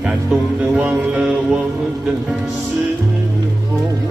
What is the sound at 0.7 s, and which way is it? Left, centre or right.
Music, centre.